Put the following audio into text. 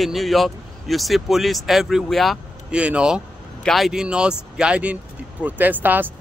In New York, you see police everywhere, guiding us, guiding the protesters.